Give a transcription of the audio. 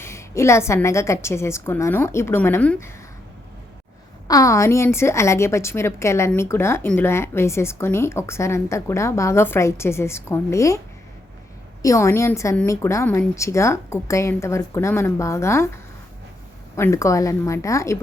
ఇలా సన్నగా కట్ చేసేసుకున్నాను. ఇప్పుడు మనం ఆ ఆనియన్స్ అలాగే పచ్చిమిరపకాయలన్నీ కూడా ఇందులో వేసేసుకొని ఒకసారి అంతా కూడా బాగా ఫ్రై చేసేసుకోండి. ఈ ఆనియన్స్ అన్నీ కూడా మంచిగా కుక్ అయ్యేంత వరకు కూడా మనం బాగా వండుకోవాలన్నమాట. ఇప్పుడు.